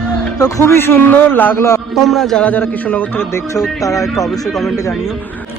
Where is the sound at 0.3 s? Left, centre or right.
Centre.